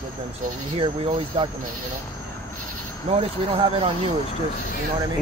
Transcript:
With them. So we here, we always document, you know. Notice we don't have it on you. It's just, you know what I mean?